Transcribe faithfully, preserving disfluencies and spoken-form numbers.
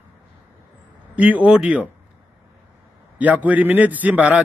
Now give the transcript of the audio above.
Hii audio ya kueliminate Simba Arati.